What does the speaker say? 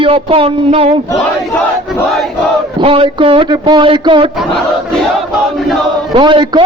পণ্য boycott, boycott, boycott.